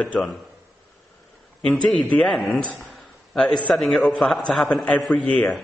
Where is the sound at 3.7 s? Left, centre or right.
Centre.